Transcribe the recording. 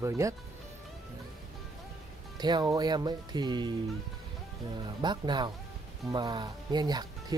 Vời nhất. Theo em ấy thì bác nào mà nghe nhạc.